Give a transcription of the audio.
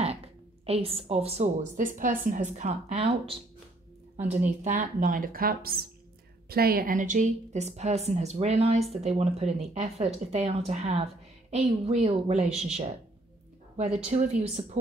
Ace of Swords. This person has cut out. Underneath that, Nine of Cups. Player energy. This person has realized that they want to put in the effort if they are to have a real relationship where the two of you support.